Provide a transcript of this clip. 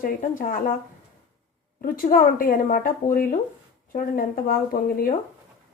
చేయటం చాలా రుచిగా ఉంటాయి అన్నమాట పూరీలు. చూడండి ఎంత బాగా పొంగినాయో.